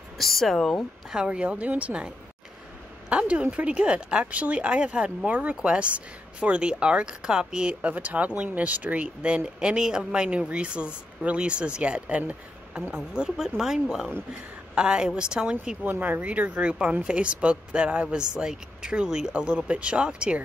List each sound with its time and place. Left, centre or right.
0.2 s speech: centre
1.1 s speech: centre
15.8 s speech: right